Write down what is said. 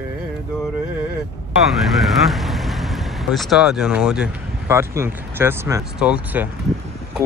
Palme imaju, a? Ovo je stadion ovdje, parking, česme, stolice.